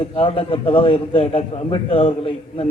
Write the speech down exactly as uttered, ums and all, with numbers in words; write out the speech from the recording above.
காரணகர்த்தாவாக இருந்த டாக்டர் அம்பேத்கர் அவர்களை இந்த.